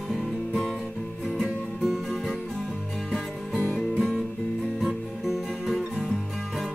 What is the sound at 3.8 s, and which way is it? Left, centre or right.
Music, centre.